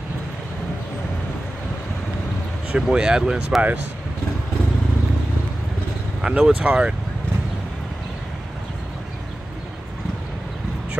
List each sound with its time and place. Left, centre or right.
2.7 s speech: centre
6.2 s speech: centre